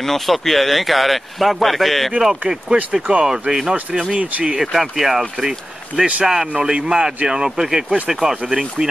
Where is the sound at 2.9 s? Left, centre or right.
Right.